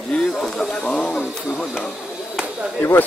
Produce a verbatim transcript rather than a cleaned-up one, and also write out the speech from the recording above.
Saudita, Japão, e fui rodando. E você?